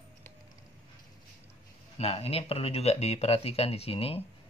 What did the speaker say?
Nah, ini perlu juga diperhatikan di sini.